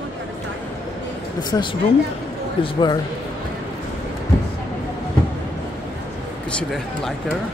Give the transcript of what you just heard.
The first room is where you see the light there.